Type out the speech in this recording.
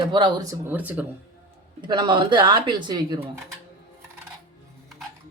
பூரா உரிச்சுக்கிடுவோம். இப்போ நம்ம வந்து ஆப்பிள் சீவிக்கிடுவோம்.